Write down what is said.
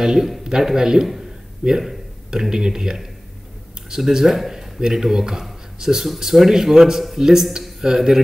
Value, that value we are printing it here. So this is where we need to work on. So Swedish words list, they